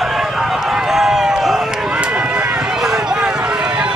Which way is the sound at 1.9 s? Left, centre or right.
Right.